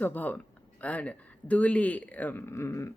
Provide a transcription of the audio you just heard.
స్వభావం. ధూళి.